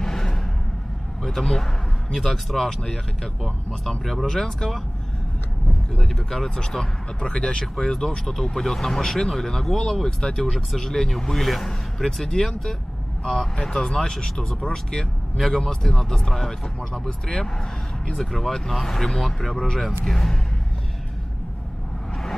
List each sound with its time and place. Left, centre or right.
0.0 s a sound: centre
1.2 s speech: centre
3.9 s speech: centre
6.0 s speech: centre
7.2 s speech: left
7.6 s speech: centre
10.0 s speech: left
13.6 s speech: left
15.3 s speech: centre; by 17.5 s left
18.1 s speech: centre